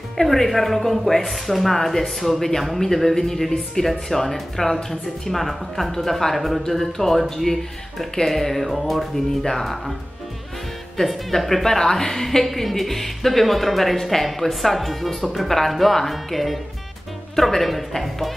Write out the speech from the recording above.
E vorrei farlo con questo, ma adesso vediamo, mi deve venire l'ispirazione. Tra l'altro in settimana ho tanto da fare, ve l'ho già detto oggi, perché ho ordini da preparare e quindi dobbiamo trovare il tempo. Il saggio lo sto preparando anche, troveremo il tempo.